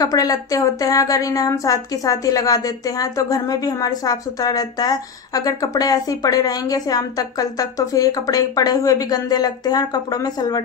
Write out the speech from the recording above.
कपड़े लगते होते हैं, अगर इन्हें हम साथ के साथ ही लगा देते हैं तो घर में भी हमारे साफ सुथरा रहता है। अगर कपड़े ऐसे ही पड़े रहेंगे शाम तक कल तक तो फिर ये कपड़े पड़े हुए भी गंदे लगते हैं और कपड़ों में सलवट।